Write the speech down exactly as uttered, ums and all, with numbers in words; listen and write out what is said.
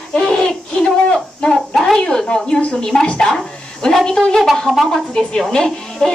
えー、昨日の雷雨のニュース見ました？うなぎといえば浜松ですよね。えー